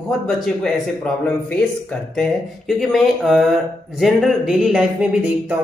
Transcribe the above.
बहुत बच्चे को ऐसे प्रॉब्लम फेस करते हैं, क्योंकि मैं general daily life में भी देखता हूँ।